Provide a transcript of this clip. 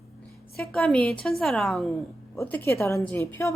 색감이 천사랑 어떻게 다른지.